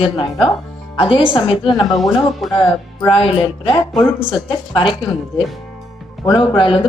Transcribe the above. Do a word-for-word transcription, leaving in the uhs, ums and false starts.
ஜீரணம் ஆகிடும். அதே சமயத்தில் நம்ம உணவு குழ குழாயில் இருக்கிற கொழுப்பு சத்தை கரைக்கும். இது உணவு குழாயில் வந்து.